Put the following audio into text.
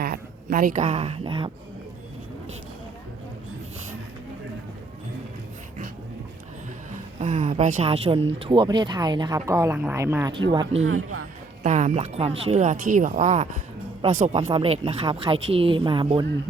8 นาฬิกานะครับ ประชาชนทั่วประเทศไทยนะครับ ก็หลั่งไหลมาที่วัดนี้ ตามหลักความเชื่อที่แบบว่า ประสบความสำเร็จนะครับ ใครที่มาบน